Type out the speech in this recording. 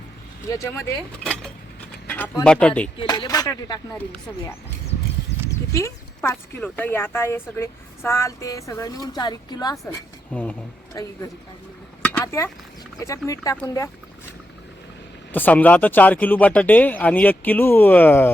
याच्यामध्ये आपण बटाटे. बारीक केलेले बटाटे टाकणार आहे मी सगळे आता. किती? 5 किलो. तर हे आता हे सगळे साल ते सगळं नेऊन 4 एक किलो असेल. हम्म. काही घरी काढलेले. आत्या, याच्यात मीठ टाकून द्या. तर समजा आता 4 किलो बटाटे आणि 1 किलो.